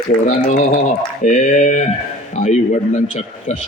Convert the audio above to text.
पोरानो, ए आई वडिलांच्या कष्ट.